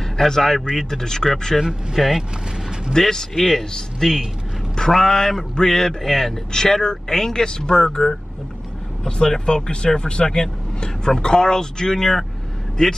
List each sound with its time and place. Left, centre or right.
0.2 s a man's voice: centre
1.6 s speech: centre
2.9 s a man's voice: centre